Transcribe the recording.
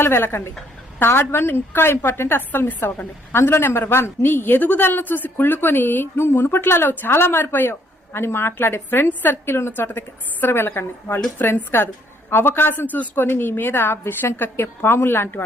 వెళ్ళకండి. Third one ఇంకా important, అస్సలు మిస్ అవ్వకండి. అందులో నెంబర్ 1, నీ ఎదుగుదలను చూసి కుళ్ళుకొని నువ్వు మునుపట్లలో చాలా మారిపోయావు అని మాట్లాడే ఫ్రెండ్స్ సర్కిల్ ఉన్న చోట దగ్గర అస్సలు వెళ్ళకండి. వాళ్ళు ఫ్రెండ్స్ కాదు, అవకాశం చూసుకొని నీ మీద విషం కక్కే పాములు లాంటి వాళ్ళు.